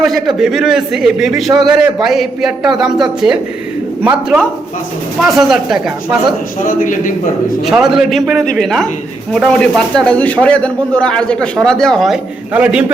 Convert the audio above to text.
পাশে একটা বেবি রয়েছে, এই বেবি সহকারে ভাই এই পেয়ারটার দাম যাচ্ছে মাত্র 5,000 টাকা। 5,000। সরা দিলে ডিম পারবে। সরা দিলে ডিম পেরে দিবে না? মোটামুটি বাচ্চাটা যদি সরিয়ে দেন বন্ধুরা, আর যে একটা সরা দেওয়া হয় তাহলে ডিম।